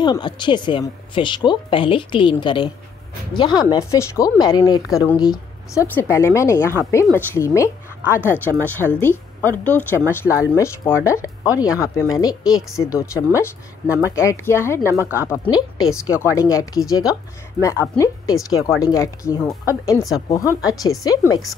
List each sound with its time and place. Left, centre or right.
0.0 s speech: centre
11.4 s speech: centre
11.8 s speech: centre